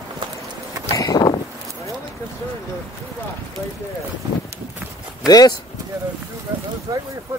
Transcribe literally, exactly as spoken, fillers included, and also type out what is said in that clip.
My only concern, those two rocks right there. This? Yeah, those two, those right where your foot.